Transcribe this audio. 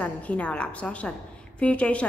Khi nào là absorption. Filtration.